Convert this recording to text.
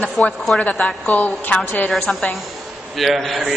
The fourth quarter that goal counted or something. Yeah, I mean,